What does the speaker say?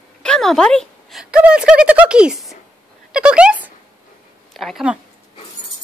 Come on, buddy. Come on, let's go get the cookies. The cookies? All right, come on.